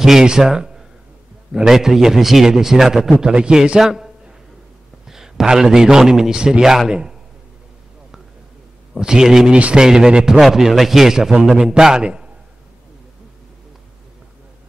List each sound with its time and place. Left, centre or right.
0.0 s a man's voice: centre
8.9 s a man's voice: centre